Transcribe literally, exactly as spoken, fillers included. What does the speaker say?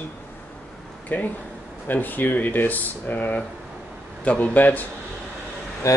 Okay, and here it is, uh, double bed.